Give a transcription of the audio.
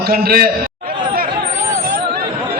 Khandre.